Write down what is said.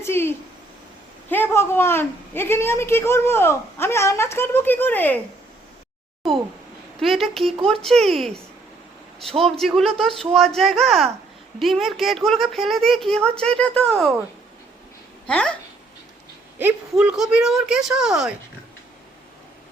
হে ভগবান, একে নিয়ে আমি কি করব? আমি আনাজ কাটবো কি করে? তুই এটা কি করছিস? সবজিগুলো তোর শোয়ার জায়গা, ডিমের কেটগুলোকে ফেলে দিয়ে কি হচ্ছে এটা তোর? হ্যাঁ, এই ফুলকপির ওপর কেস হয়?